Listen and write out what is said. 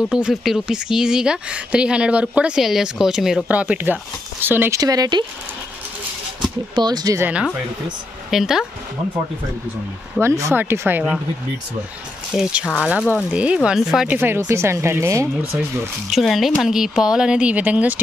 250 రూపీస్కి ఈజీగా 300 వరకు కూడా సేల్ చేసుకోవచ్చు మీరు ప్రాఫిట్గా. So next variety pearls డిజైనా? 5 rupees. ఎంత? 145 rupees only. 145. With beads work. ఏ చాలా బాగుంది. 145 రూపీస్ అంటండి. మూడు సైజ్ దొరుకుతుంది. చూడండి, మనకి ఈ పాల్ అనేది ఈ విధంగా.